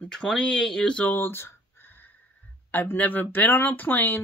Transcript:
I'm 28 years old. I've never been on a plane.